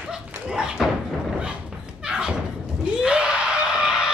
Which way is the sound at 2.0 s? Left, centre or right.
Right.